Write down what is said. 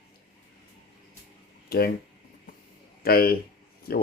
แกงไก่เขียว